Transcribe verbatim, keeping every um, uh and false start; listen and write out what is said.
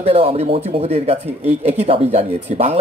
বেলাও আমাদের মন্ত্রী মহোদয়ের কাছে এই একই দাবি জানিয়েছি। বাংলা।